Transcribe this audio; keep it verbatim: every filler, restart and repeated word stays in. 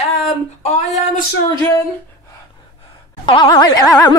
Um, I am a surgeon. I am.